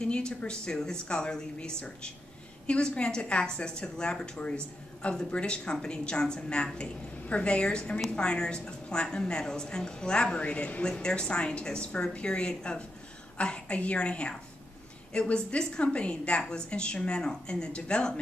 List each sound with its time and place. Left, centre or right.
0.0 s a woman's voice: centre